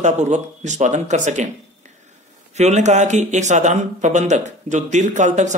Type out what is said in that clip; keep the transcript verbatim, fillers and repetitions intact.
पूर्वक निष्पादन कर सकें। फेयोल ने कहा कि एक साधारण प्रबंधक जो दीर्घकाल तक।